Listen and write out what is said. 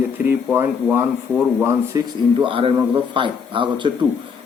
3.1416 into আর এর মান কত? 5, ভাগ হচ্ছে 2।